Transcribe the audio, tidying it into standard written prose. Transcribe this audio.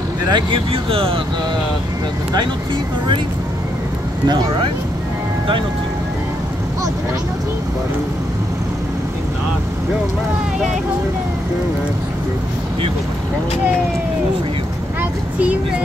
Did I give you the dino teeth already? No. All right. The dino teeth. Oh, the dino teeth? I think not. I hold it. Here you go. Yay. This one's for you. I have a T-Rex.